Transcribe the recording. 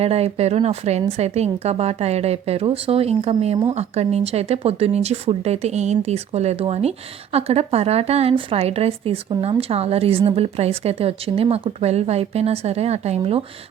అయిపోయారు. నా ఫ్రెండ్స్ అయితే ఇంకా బాగా టైర్డ్ అయిపోయారు. సో ఇంకా మేము అక్కడి నుంచి అయితే పొద్దున్నుంచి ఫుడ్ అయితే ఏం తీసుకోలేదు అని అక్కడ పరాటా and fried rice తీసుకున్నాం. చాలా రీజనబుల్ ప్రైస్కి అయితే వచ్చింది మాకు. 12 అయిపోయినా సరే ఆ టైంలో.